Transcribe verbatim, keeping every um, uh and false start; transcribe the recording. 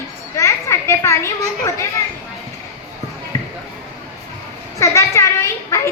डोळ्यात साठते पाणी, मूक होते वाणी. सदर चारोळी.